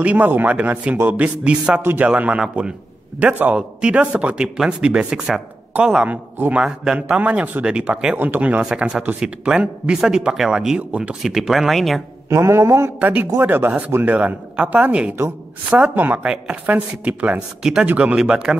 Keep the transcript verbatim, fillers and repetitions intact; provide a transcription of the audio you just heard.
Lima rumah dengan simbol bis di satu jalan manapun. That's all, tidak seperti plans di basic set. Kolam, rumah, dan taman yang sudah dipakai untuk menyelesaikan satu city plan bisa dipakai lagi untuk city plan lainnya. Ngomong-ngomong, tadi gua ada bahas bundaran. Apaan ya itu? Saat memakai Advanced City Plans, kita juga melibatkan.